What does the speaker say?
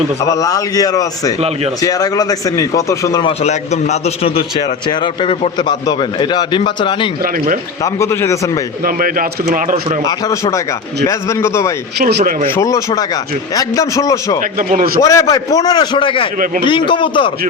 আবার লাল গিয়ারও আছে। লাল গিয়ার আছে। চেহারাগুলো দেখছেন নি কত সুন্দর মাশাআল্লাহ, একদম নাদুস নুদুস চেহারা, চেহারার প্রেমে পড়তে বাধ্য হবেন। এটা ডিম বাচ্চা রানিং? রানিং ভাই। দাম কত চাইতেছেন ভাই? দাম ভাই এটা আজকের জন্য 1800 টাকা। 1800 টাকা। বেচবেন কত ভাই? 1600 টাকা ভাই। 1600 টাকা। জি। একদম 1600। একদম 1500। ওরে ভাই, 1500 টাকায় জি ভাই, 1500 কিং কবুতর। জি।